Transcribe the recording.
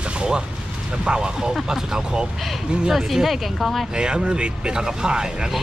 10箍啊，100外箍，100出头箍。做身体健康的。嘿啊，你袂头壳歹的，咱讲。